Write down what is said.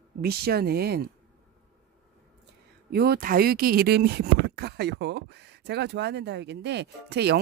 미션은 요 다육이 이름이 뭘까요? 제가 좋아하는 다육인데 제